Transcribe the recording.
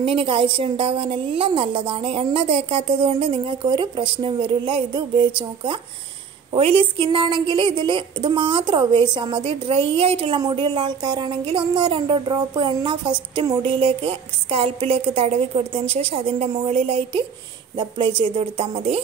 കണ്ണിന് കാഴ്ച ഉണ്ടാവാനെല്ലാം നല്ലതാണ്. എണ്ണ തേക്കാത്തത് കൊണ്ട് നിങ്ങൾക്കൊരു പ്രശ്നം വരില്ല. ഇത് ഉപയോഗിച്ച് നോക്കുക. ഓയിലി സ്കിന്നാണെങ്കിൽ ഇത് മാത്രം ഉപയോഗിച്ചാൽ മതി. ഡ്രൈ ആയിട്ടുള്ള മുടിയുള്ള ആൾക്കാരാണെങ്കിൽ ഒന്നോ രണ്ടോ ഡ്രോപ്പ് എണ്ണ ഫസ്റ്റ് മുടിയിലേക്ക് സ്കാൽപ്പിലേക്ക് തടവി കൊടുത്തതിന് ശേഷം അതിൻ്റെ മുകളിലായിട്ട് ഇത് അപ്ലൈ ചെയ്ത് കൊടുത്താൽ മതി.